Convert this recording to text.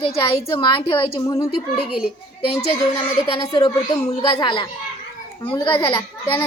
त्याच्या आईचं मान ठेवायचे म्हणून ते पुढे गेले. त्यांच्या जीवनामध्ये त्यांना सर्वप्रथम मुलगा झाला. त्यानंतर.